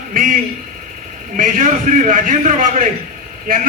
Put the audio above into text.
मी major Shri Rajendra Bagade यांना.